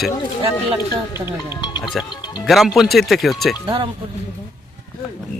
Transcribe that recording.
1,74,000। আচ্ছা, গ্রাম পঞ্চায়েত থেকে হচ্ছে? ধরমপুর।